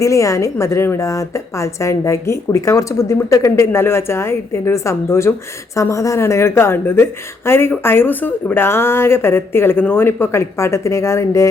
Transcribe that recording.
ഇതിൽ ഞാൻ മധുരമിടാത്ത പാൽച്ചായ ഉണ്ടാക്കി. കുടിക്കാൻ കുറച്ച് ബുദ്ധിമുട്ടൊക്കെ ഉണ്ട്, എന്നാലും ആ ചായ കിട്ടിയതിന്റെ ഒരു സന്തോഷവും സമാധാനമാണ് ഞങ്ങൾ കാണുന്നത്. ഐറൂസ് ഇവിടെ ആകെ പരത്തി കളിക്കുന്നു. ഓനിപ്പോൾ കളിപ്പാട്ടത്തിനേക്കാൾ എന്റെ